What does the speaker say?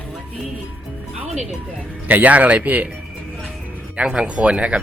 เอาเลยเดี๋ยว ไก่ย่างอะไรพี่ ย่างพังโคนนะกับ